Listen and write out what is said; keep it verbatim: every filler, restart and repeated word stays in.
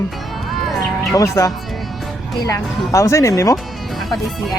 Kamusta? Okay lang. Ah, unsay name nimo? Ako di si.